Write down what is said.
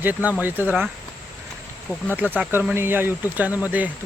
मजेत ना, मजेतच राहा. कोकणातला चाकरमानी या यूट्यूब चॅनलमध्ये.